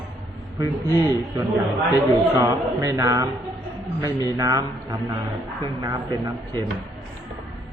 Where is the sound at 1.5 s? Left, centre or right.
Centre.